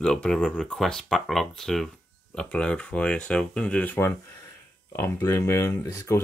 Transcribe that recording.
Little bit of a request backlog to upload for you. So we're going to do this one on Bluemoon. This goes